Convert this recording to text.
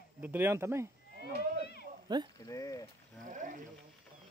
Do Adriano também? Não. Hã? Ele é...